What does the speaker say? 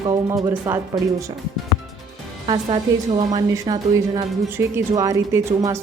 તાલુકાઓમાં વરસાદ પડ્યો છે. આ સાથે જ હવામાન નિષ્ણાતોએ જણાવ્યું છે કે જો આ રીતે ચોમાસું